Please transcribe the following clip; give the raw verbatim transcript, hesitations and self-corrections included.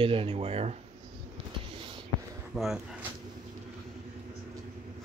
Anywhere. But.